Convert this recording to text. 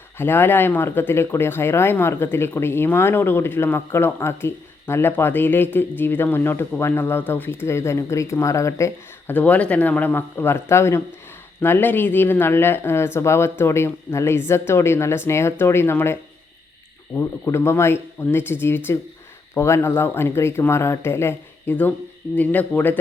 ഹലാലായ മാർഗത്തിലേക്കൂടി ഹൈറായ മാർഗത്തിലേക്കൂടി ഈമാനോട് കൂടിയിട്ടുള്ള മക്കളും ആക്കി നല്ല പാതയിലേക്ക് ജീവിതം മുന്നോട്ട് പോകാൻ അള്ളാഹു തൗഫീക്ക് ചെയ്ത് അനുഗ്രഹിക്കുമാറാകട്ടെ. അതുപോലെ തന്നെ നമ്മുടെ ഭർത്താവിനും നല്ല രീതിയിൽ നല്ല സ്വഭാവത്തോടെയും നല്ല ഇസ്സത്തോടെയും നല്ല സ്നേഹത്തോടെയും നമ്മളെ കുടുംബമായി ഒന്നിച്ച് ജീവിച്ച് പോകാൻ അള്ളാഹു അനുഗ്രഹിക്കുമാറാകട്ടെ, അല്ലേ? ഇതും ഇതിന്റെ കൂടെ.